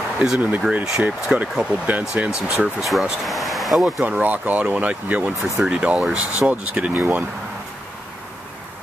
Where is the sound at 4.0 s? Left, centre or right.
Right.